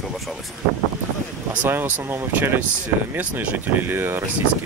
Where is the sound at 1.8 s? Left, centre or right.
Right.